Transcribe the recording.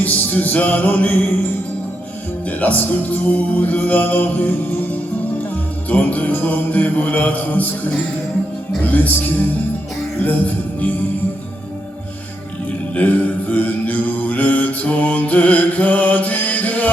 Anonymes de la sculpture de la Lorraine, dont le rendez-vous la transcrit plus que l'avenir. Il est venu le temps de cathédrale.